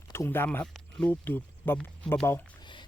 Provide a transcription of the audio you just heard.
ถุงดำครับ รูปดูเบาๆ